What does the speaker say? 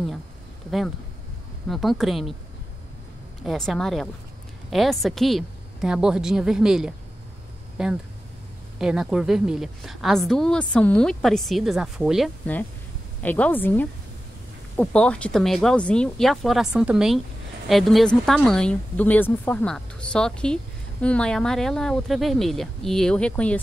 Tá vendo? Num tom creme. Essa é amarela. Essa aqui tem a bordinha vermelha. Tá vendo? É na cor vermelha. As duas são muito parecidas, a folha, né? É igualzinha. O porte também é igualzinho e a floração também é do mesmo tamanho, do mesmo formato. Só que uma é amarela, a outra é vermelha. E eu reconheço.